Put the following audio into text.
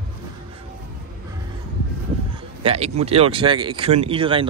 Ja, ik moet eerlijk zeggen, ik gun iedereen.